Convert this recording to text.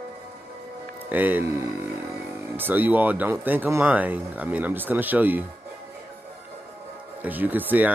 And so you all don't think I'm lying. I mean, I'm just going to show you. As you can see, I